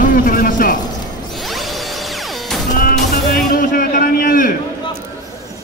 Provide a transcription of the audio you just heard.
ウンを取られました。さあ、お互い同士が絡み合う。